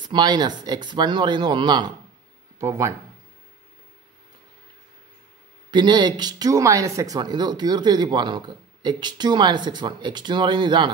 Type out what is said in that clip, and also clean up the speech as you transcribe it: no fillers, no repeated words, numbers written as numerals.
Minus X one എന്ന് പറയുന്നത് ഒന്നാണ്, അപ്പോൾ വൺ. പിന്നെ x two minus x one, ഇത് തീർത്ത് എഴുതി പോകാം നമുക്ക്. X two minus x one, x two എന്ന് പറയുന്നത് ഇതാണ്.